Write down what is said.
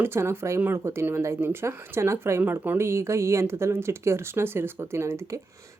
ಚೆನ್ನಾಗಿ ಫ್ರೈ ಮಾಡ್ಕೋತೀನಿ ಒಂದು 5 ನಿಮಿಷ. ಚೆನ್ನಾಗಿ ಫ್ರೈ ಮಾಡಿಕೊಂಡು ಈಗ ಈ ಹಂತದಲ್ಲಿ ಒಂದು ಚಿಟಿಕೆ ಅರಿಶಿನ ಸೇರಿಸ್ಕೋತೀನಿ ನಾನು ಇದಕ್ಕೆ.